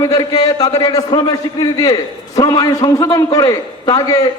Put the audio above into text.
কর্মীদেরকে তাদের একটা শ্রমের স্বীকৃতি দিয়ে শ্রম আইন সংশোধন করে তাকে।